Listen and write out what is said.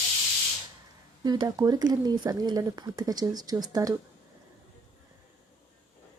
వివిధ కోరికలన్నీ ఈ సమయంలోనే పూర్తిగా చూస్తారు.